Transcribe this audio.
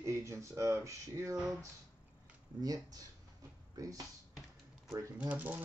Agents of S.H.I.E.L.D. Niet. Base. Breaking Bad bonus.